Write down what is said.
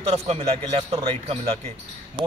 तरफ का मिला के, लेफ्ट और राइट का मिला के, वो।